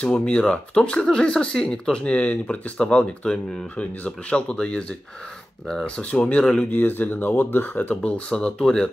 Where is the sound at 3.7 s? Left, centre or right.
Left.